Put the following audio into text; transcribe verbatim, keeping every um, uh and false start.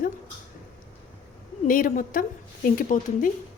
నీరు మొత్తం ఇంకిపోతుంది.